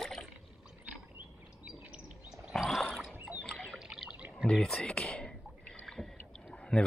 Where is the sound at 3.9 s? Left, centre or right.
Centre.